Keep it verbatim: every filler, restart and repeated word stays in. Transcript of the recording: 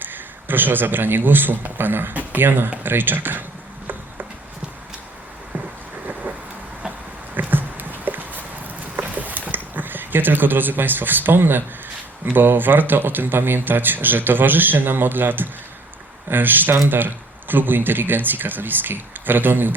Proszę o zabranie głosu pana Jana Rejczaka. Ja tylko, drodzy Państwo, wspomnę, bo warto o tym pamiętać, że towarzyszy nam od lat sztandar Klubu Inteligencji Katolickiej w Radomiu.